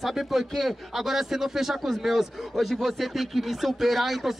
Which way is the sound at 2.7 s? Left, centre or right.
Centre.